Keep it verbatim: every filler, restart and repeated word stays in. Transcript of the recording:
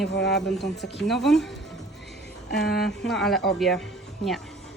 Wolałabym tą cekinową, e, no ale obie nie.